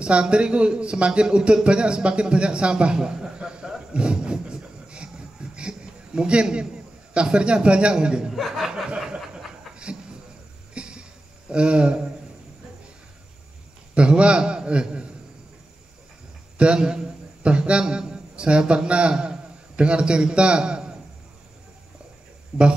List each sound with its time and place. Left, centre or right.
0.0 s a man's voice: centre
3.9 s a sound: centre
7.2 s a man's voice: right
8.3 s speech: centre
10.7 s cough: centre
11.5 s a man's voice: right
13.9 s a man's voice: right
16.5 s a man's voice: right
22.5 s speech: centre